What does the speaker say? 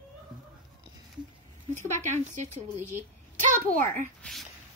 Let's go back downstairs to Luigi. Teleport!